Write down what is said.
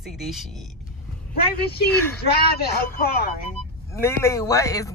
See this shit. Baby, she's driving a car. Lily, what is